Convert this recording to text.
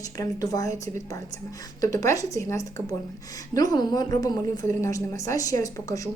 Прям здуваються під пальцями. Тобто перше — це гімнастика Больмана. Друге, ми робимо лімфодренажний масаж, ще раз покажу.